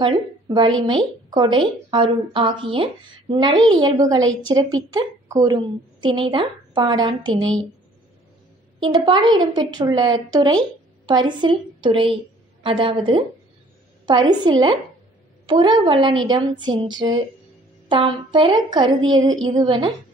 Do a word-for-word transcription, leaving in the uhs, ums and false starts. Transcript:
வலிமை, கொடை, அருள் ஆகிய நல்லியல்புகளை சிறப்பித்து கூறும் திணைதான் பாடாண் திணை. இந்த பாடல் இடம்பெற்றுள்ள துறை பரிசில் துறை. அதாவது பரிசிலர் புரவலனிடம் சென்று தாம் பெற கருதியது இதுவென.